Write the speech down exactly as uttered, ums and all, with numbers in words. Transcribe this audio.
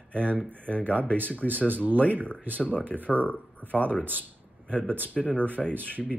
And, and God basically says later, he said, look, if her, her father had, had but spit in her face, she'd be